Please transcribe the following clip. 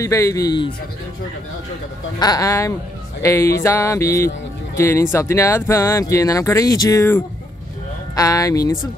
Babies. I'm a zombie getting something out of the pumpkin and I'm gonna eat you. I'm eating some.